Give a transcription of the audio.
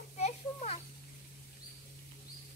Peixe mato.